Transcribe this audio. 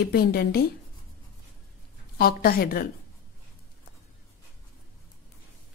ఏంటంటే ఆక్టాహెడ్రల్.